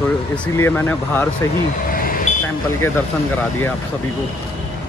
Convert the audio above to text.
तो इसीलिए मैंने बाहर से ही टेम्पल के दर्शन करा दिए आप सभी को।